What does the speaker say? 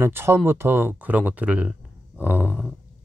처음부터 그런 것들을